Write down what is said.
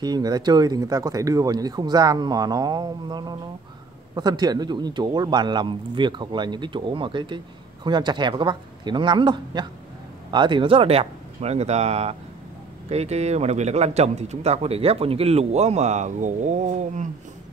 Khi người ta chơi thì người ta có thể đưa vào những cái không gian mà nó thân thiện, ví dụ như chỗ bàn làm việc hoặc là những cái chỗ mà cái không gian chật hẹp các bác thì nó ngắn thôi nhá. Đấy, thì nó rất là đẹp mà người ta cái mà đặc biệt là cái lan trầm thì chúng ta có thể ghép vào những cái lũa mà gỗ.